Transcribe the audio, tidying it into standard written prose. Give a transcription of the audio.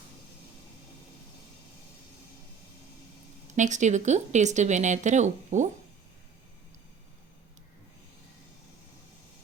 Next ಇದಕ್ಕೆ taste ಬೇನಾಯ್ತಾರೆ ಉಪ್ಪು.